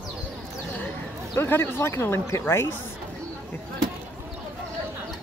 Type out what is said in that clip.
Look, it was like an Olympic race.